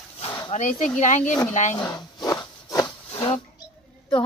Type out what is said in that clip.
और ऐसे गिराएंगे, मिलाएंगे। क्यों? तो।